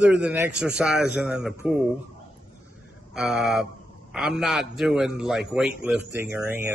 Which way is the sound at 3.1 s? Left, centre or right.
Centre.